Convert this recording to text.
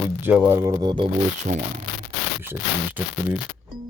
খুঁজা বার করতে তো বহুত সময়। স্টার্ট করি।